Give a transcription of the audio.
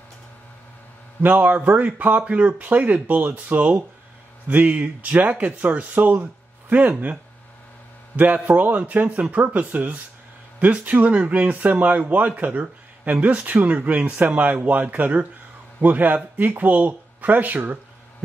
Now, our very popular plated bullets, though, the jackets are so thin that for all intents and purposes, this 200 grain semi-wadcutter and this 200 grain semi-wadcutter will have equal pressure.